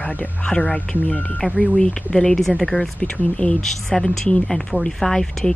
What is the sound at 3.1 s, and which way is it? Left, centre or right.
Speech, left.